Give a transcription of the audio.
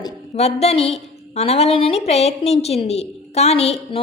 వద్దని అనవలెనని ప్రయత్నించింది. కాని.